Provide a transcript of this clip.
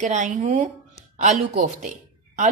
आई हूँ आलू कोफ्ते।